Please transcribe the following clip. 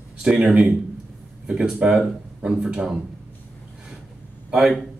Stay near me. If it gets bad, run for town. I.